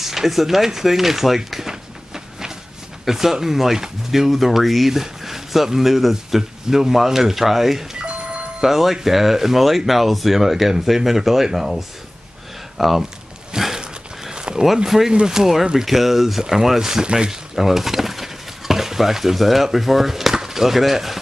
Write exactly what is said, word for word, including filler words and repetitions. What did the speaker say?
It's a nice thing. It's like, it's something like new to read, something new to, to new manga to try. So I like that. And the light novels, you know, again, same thing with the light novels. Um, one thing before, because I want to make, I want to factor that out before. Look at that.